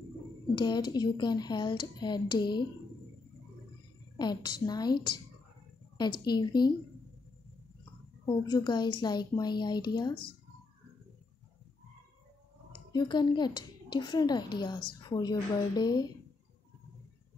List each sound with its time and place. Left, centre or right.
0.6 s speech: centre
4.2 s speech: centre
6.2 s speech: centre
8.3 s speech: centre
12.9 s speech: centre